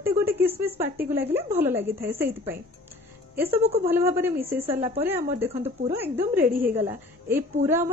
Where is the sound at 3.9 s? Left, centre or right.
Centre.